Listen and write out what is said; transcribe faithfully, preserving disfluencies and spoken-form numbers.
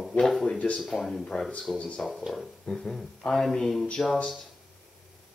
Woefully disappointed in private schools in South Florida. Mm-hmm. I mean, just